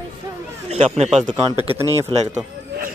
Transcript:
तो अपने पास दुकान पे कितनी है फ्लैग तो?